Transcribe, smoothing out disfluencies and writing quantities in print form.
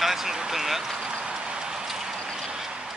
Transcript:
Connection கொடுத்துங்க.